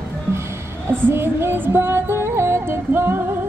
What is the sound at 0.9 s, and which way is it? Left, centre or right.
Music, right.